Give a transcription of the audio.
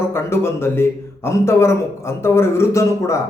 ಕಂಡು ಬಂದಲ್ಲಿ ಅಂಥವರ ವಿರುದ್ಧನೂ ಕೂಡ.